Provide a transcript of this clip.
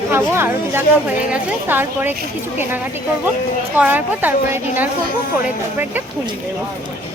খাবো, আরতি দেখা হয়ে গেছে, তারপরে একটু কিছু কেনাকাটি করব, করার পর তারপরে ডিনার করব, করে তারপর একটা ঘুম দেবো।